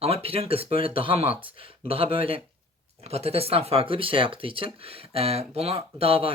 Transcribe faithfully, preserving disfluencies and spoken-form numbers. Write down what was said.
Ama Pringles böyle daha mat, daha böyle patatesten farklı bir şey yaptığı için e, buna dava.